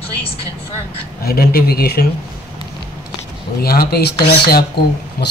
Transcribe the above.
Identification. और यहाँ पे इस तरह से आपको।